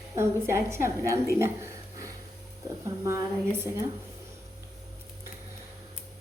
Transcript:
আমি বলছি আচ্ছা আমি রান্ধি না। তখন মা গেছে গা।